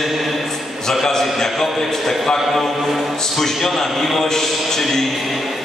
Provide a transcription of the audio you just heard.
Z okazji Dnia Kobiet w spektaklu Spóźniona Miłość, czyli